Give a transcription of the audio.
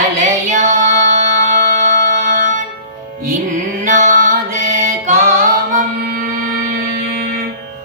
தலையான் இன்னாத காமம்.